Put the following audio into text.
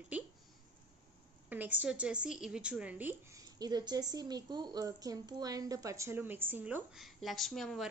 Next వచ్చేసి ఇవి చూడండి. ఇది వచ్చేసి మీకు కెంపు అండ్ పచ్చలు మిక్సింగ్లో లక్ష్మీ అమ్మవారు.